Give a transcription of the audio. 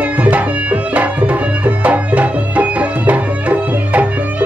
(no speech)